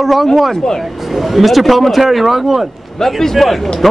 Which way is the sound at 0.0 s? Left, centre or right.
Centre.